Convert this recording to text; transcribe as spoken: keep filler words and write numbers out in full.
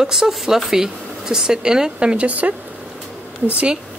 Looks so fluffy to sit in it. Let me just sit. You see?